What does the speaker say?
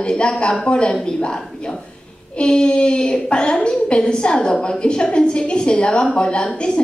De la Cámpora en mi barrio. Para mí impensado, porque yo pensé que se daban volantes.